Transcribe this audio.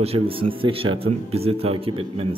ulaşabilirsiniz. Tek şartım bizi takip etmeniz.